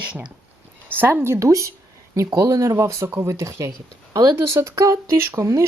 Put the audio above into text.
Сам дідусь ніколи не рвав соковитих ягід, але до садка тишком.